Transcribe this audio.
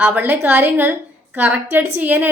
അവളുടെ കാര്യങ്ങൾ കറക്റ്റായിട്ട് ചെയ്യാനായിട്ട്.